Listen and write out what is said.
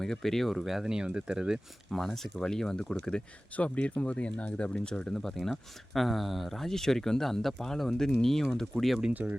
மிகப்பெரிய ஒரு வேதனையை வந்து தருது, மனசுக்கு வலியை வந்து கொடுக்குது. ஸோ அப்படி இருக்கும்போது என்ன ஆகுது அப்படின்னு சொல்லிட்டு வந்து பார்த்திங்கன்னா, ராஜேஸ்வரிக்கு வந்து அந்த பாலை வந்து நீயும் வந்து குடி அப்படின்னு சொல்லிட்டு.